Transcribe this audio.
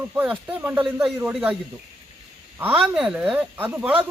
ರೂಪಾಯಿ ಅಷ್ಟೇ ಮಂಡಲಿಂದ ಈ ರೋಡಿಗೆ ಆಗಿದ್ದು. ಆಮೇಲೆ ಅದು ಬಹಳ.